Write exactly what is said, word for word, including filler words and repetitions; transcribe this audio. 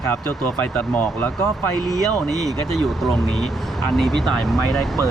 ครับเจ้าตัวไฟตัดหมอกแล้วก็ไฟเลี้ยวนี่ก็จะอยู่ตรงนี้ อันนี้พี่ต่ายไม่ได้เปิด